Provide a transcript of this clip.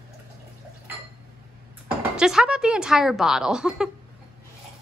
Just how about the entire bottle?